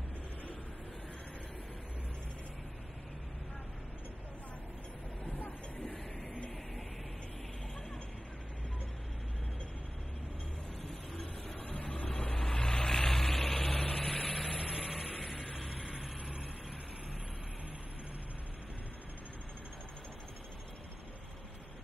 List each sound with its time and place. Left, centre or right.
5.9 s a sound: left
11.6 s vehicle: left
12.3 s vehicle: centre
14.3 s vehicle: centre